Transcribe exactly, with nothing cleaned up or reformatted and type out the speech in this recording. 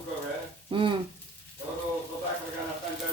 ఉమ్. ఎవరు సుధాకర్ గారు.